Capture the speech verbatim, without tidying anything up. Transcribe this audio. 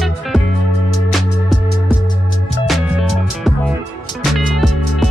(no speech)